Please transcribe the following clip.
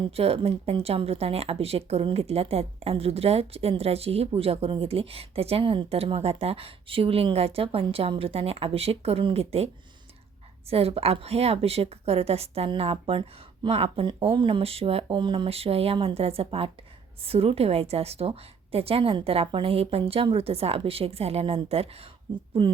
पंचामृताने अभिषेक करून घेतला. त्यात रुद्रायंत्राचीही पूजा करून घेतली. त्याच्यानंतर मग आता शिवलिंगाचा पंचामृताने अभिषेक करून घेते. हे अभिषेक करत असताना आपण ओम नमः शिवाय, ओम नमः शिवाय या मंत्राचा पाठ सुरू ठेवायचा असतो. त्याच्यानंतर आपण हे पंचामृताचा अभिषेक झाल्यानंतर पुन्हा.